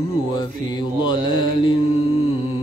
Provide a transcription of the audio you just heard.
هو في ضلال.